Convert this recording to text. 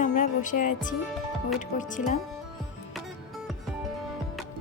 আমরা বসে আছি, ওয়েট করছিলাম।